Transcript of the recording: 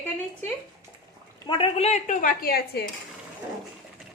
দেখে নিচ্ছি, মটরগুলো একটু বাকি আছে।